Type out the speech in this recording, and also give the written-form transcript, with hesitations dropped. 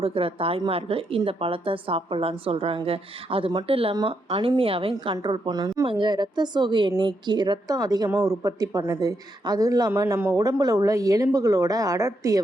கொடுக்குற தாய்மார்கள் இந்த பழத்தை சாப்பிட்லான்னு சொல்கிறாங்க. அது மட்டும் இல்லாமல் அனிமியாவையும் கண்ட்ரோல் பண்ணணும். ஆமாங்க, ரத்த சோகையை நீக்கி ரத்தம் அதிகமாக உற்பத்தி பண்ணுது. அதுவும் இல்லாமல் நம்ம உடம்புல உள்ள எலும்புகளோட அடர்த்தியை.